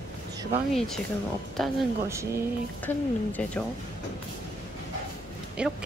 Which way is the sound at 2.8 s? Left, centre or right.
Centre.